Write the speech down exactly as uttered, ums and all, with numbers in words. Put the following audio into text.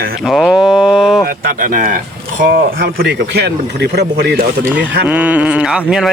โอ้ ตัดอันน่ะคอห้ามพอดีกับแขนมันพอดีพอดีพอดีเดี๋ยวตัวนี้นี่หั่น อืมเอาเมียนไว้。